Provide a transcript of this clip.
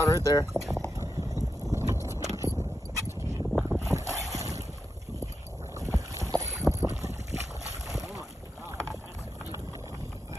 Right there.